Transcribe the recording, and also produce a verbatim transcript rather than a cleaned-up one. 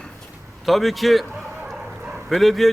Tabii ki belediye.